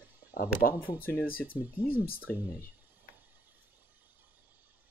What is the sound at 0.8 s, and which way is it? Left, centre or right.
Speech, left.